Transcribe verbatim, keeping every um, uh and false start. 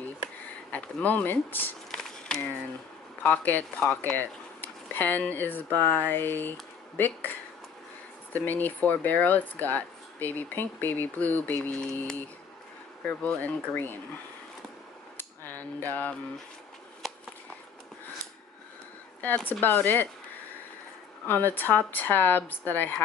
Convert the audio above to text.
At the moment. And pocket, pocket. Pen is by Bic. It's the mini four barrel. It's got baby pink, baby blue, baby purple, and green. And um, that's about it. On the top tabs that I have.